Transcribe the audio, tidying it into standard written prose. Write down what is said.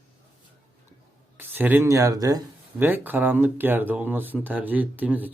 Serin yerde ve karanlık yerde olmasını tercih ettiğimiz için.